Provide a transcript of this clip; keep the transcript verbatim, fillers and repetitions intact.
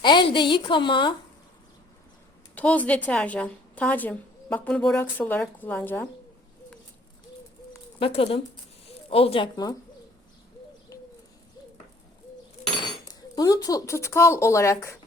Elde yıkama toz deterjan. Tacım, bak bunu boraks olarak kullanacağım. Bakalım olacak mı? Bunu tutkal olarak.